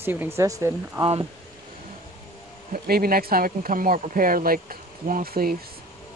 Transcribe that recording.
Even existed. Maybe next time I can come more prepared, like long sleeves.